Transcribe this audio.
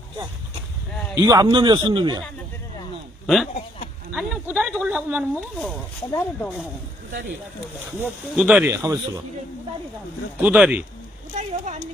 이거 암놈이야, 순놈이야? 예? 아니면 구다리 돌라고만 먹어. 구다리 돌라고. 구다리, 한번 써봐. 구다리.